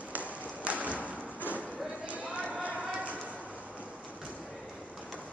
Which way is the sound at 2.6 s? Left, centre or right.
Right.